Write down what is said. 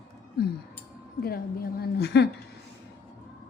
Grabe ang ano.